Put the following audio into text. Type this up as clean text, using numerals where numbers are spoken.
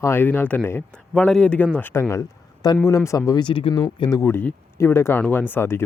ആയതിനാൽ തന്നെ വളരെയധികം നഷ്ടങ്ങൾ തന്മൂലം സംഭവിച്ചിരിക്കുന്നു എന്നുകൂടി ഇവിടെ കാണുവാൻ സാധിക്കുന്നു.